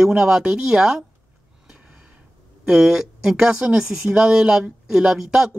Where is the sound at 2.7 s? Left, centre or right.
Centre.